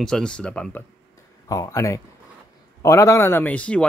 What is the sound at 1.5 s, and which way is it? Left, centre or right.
Speech, left.